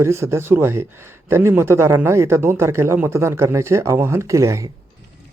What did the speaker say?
सध्या सुरू आहे. त्यांनी मतदारांना येत्या 2 तारखेला मतदान करण्याचे आवाहन केले आहे.